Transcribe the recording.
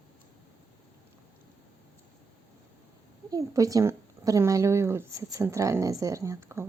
І потім прималюю це центральне зернятко.